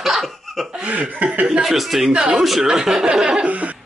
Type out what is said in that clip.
Interesting closure.